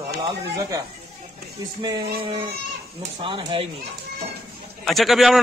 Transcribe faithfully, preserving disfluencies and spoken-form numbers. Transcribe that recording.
हलाल रिजक है, इसमें नुकसान है ही नहीं। अच्छा, कभी आपने।